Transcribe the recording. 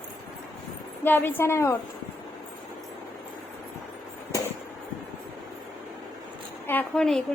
যা বিছানায় ওঠ। এখনই।